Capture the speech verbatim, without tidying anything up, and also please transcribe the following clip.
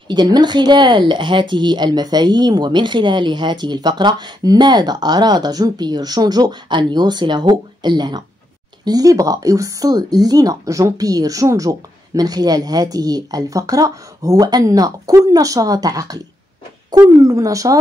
إذا من خلال هذه المفاهيم ومن خلال هذه الفقرة، ماذا أراد جون بيير شونجو أن يوصله لنا؟ اللي بغى يوصل لنا جون بيير شونجو من خلال هذه الفقرة هو أن كل نشاط عقلي، كل نشاط.